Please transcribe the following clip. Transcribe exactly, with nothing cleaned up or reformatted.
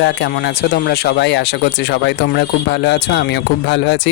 কেমন আছো তোমরা সবাই? আশা করছি সবাই তোমরা খুব ভালো আছো, আমিও খুব ভালো আছি।